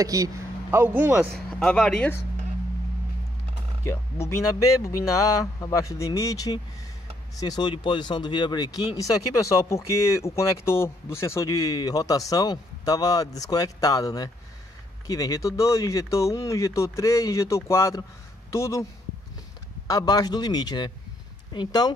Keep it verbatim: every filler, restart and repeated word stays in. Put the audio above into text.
Aqui algumas avarias. Aqui, ó, bobina B, bobina A, abaixo do limite, sensor de posição do virabrequim. Isso aqui, pessoal, porque o conector do sensor de rotação tava desconectado, né? Aqui vem injetor dois, injetor um, injetor três, injetor quatro, tudo abaixo do limite, né? Então,